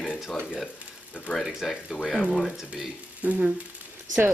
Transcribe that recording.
Until I get the bread exactly the way I want it to be. So.